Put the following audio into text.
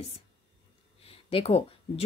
देखो।